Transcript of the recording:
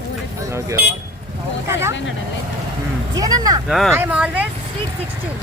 Okay. కదా జీవనన్న? ఆ. I'm always sweet 16.